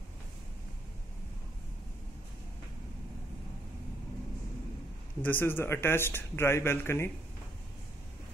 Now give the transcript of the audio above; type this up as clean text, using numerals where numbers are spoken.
This is the attached dry balcony.